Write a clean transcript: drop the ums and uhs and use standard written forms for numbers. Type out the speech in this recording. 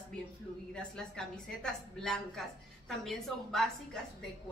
Bien fluidas. Las camisetas blancas también son básicas de